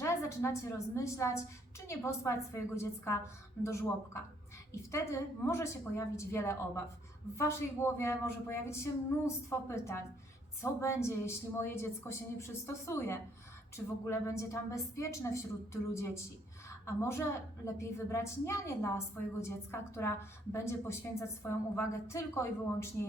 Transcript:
Że zaczynacie rozmyślać, czy nie posłać swojego dziecka do żłobka. I wtedy może się pojawić wiele obaw. W Waszej głowie może pojawić się mnóstwo pytań. Co będzie, jeśli moje dziecko się nie przystosuje? Czy w ogóle będzie tam bezpieczne wśród tylu dzieci? A może lepiej wybrać nianię dla swojego dziecka, która będzie poświęcać swoją uwagę tylko i wyłącznie